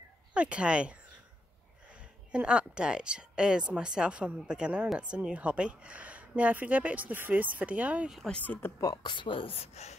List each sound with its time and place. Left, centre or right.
0.3 s speech: centre
2.0 s a woman's voice: centre
8.3 s speech: centre
8.5 s speech: left
9.0 s speech: left